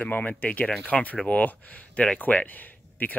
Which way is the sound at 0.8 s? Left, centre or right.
Left.